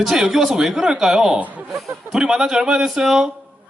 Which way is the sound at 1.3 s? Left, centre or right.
Right.